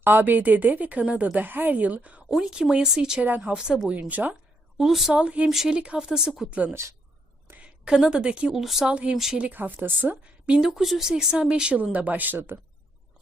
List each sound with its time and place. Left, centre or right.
0.0 s a woman's voice: right; by 3.2 s centre
3.2 s a woman's voice: right
3.5 s speech: centre
4.1 s a woman's voice: right
4.8 s a woman's voice: centre
5.1 s speech: centre
5.5 s a woman's voice: centre
5.7 s speech: centre
7.6 s speech: centre
9.4 s a woman's voice: right
10.6 s speech: centre; by 12.5 s right